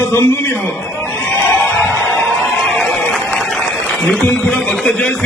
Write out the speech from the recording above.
समजून घ्यावं. इथून पुढे फक्त जय.